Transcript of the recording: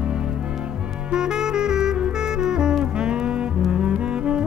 (no speech)